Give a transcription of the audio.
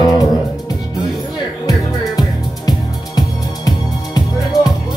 All right, let's do this. Come here, come here, come here, come here.